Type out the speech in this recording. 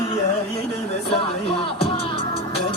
Yine mi seveyim?